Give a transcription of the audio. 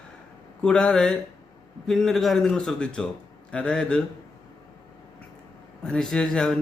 കൂടാതെ പിന്നൊരു കാര്യം നിങ്ങൾ ശ്രദ്ധിച്ചോ? അതായത് മനുഷ്യർ.